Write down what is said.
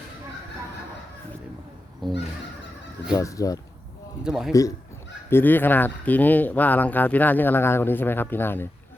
อืม สุดยอดสุดยอด จะบอกให้ ปีนี้ขนาดปีนี้ว่าอลังการปีหน้ายิ่งอลังการกว่านี้ใช่ไหมครับปีหน้านี่